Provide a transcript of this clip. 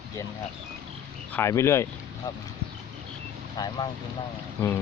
เย็นครับ ขายไปเรื่อย ครับ ขายมั่งกินมั่งครับ อืม